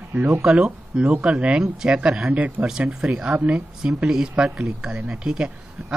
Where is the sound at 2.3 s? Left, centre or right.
Right.